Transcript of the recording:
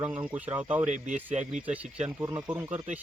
Ankushrao Taware, BSc ॲग्रीचं शिक्षण पूर्ण करून करतोय.